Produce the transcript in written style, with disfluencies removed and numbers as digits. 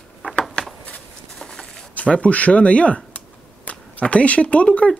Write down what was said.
Vai puxando aí, ó. Até encher todo o cartão.